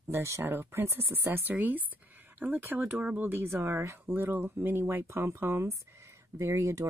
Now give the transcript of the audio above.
The Shadow Princess accessories. And look how adorable these are. Little mini white pom-poms. Very adorable.